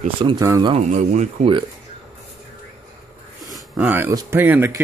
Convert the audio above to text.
Because sometimes I don't know when to quit. All right, let's pan the